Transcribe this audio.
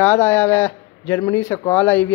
याद आया हुआ है, जर्मनी से कॉल आई हुई।